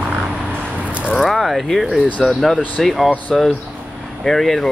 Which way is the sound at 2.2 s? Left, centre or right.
Centre.